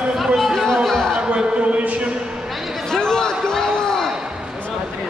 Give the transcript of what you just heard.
Ногой туловищем. Живот, голова! Смотри.